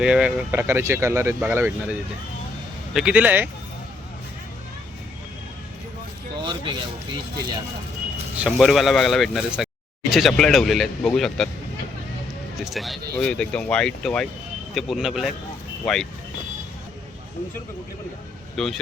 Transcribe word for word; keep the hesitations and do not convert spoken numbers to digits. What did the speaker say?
वेगवेगळ्या प्रकारचे कलर आहेत बघायला भेटणार आहे तिथे. हे कितीला आहे? सौ रुपये का वो पीस के लिए आता. शंभर रुपयाला बघायला भेटणार आहे. सगळे इथे चपल्या ठेवलेल्या आहेत, बघू शकतात. दिसतंय हो, एकदम व्हाईट व्हाईट, ते पूर्ण ब्लॅक व्हाईट. दोनशे.